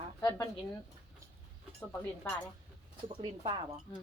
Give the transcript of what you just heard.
เพิ่นกิน ซุปปักดินป้าเนี่ย ซุปบักลินป้าบ่